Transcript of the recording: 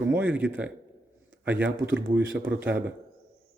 Моїх дітей, а я потурбуюся про тебе.